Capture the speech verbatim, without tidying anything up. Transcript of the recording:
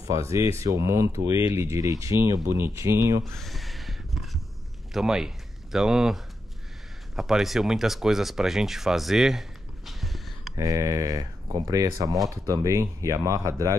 Fazer, se eu monto ele direitinho, bonitinho. Tamo aí. Então, apareceu muitas coisas pra gente fazer. É, comprei essa moto também, Yamaha Drag.